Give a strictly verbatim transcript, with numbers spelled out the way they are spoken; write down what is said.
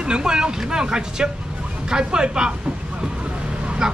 两尾拢起码开一千，开八百。六。